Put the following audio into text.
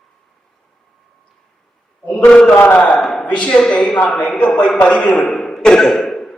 உங்களுக்கான விஷயத்தை நான் எங்க போய் பதிவிட வேண்டும்? இருக்கு.